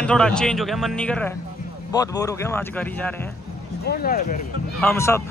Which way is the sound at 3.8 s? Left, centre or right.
Left.